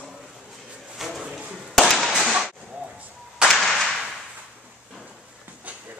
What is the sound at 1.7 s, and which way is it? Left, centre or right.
Firecracker, centre.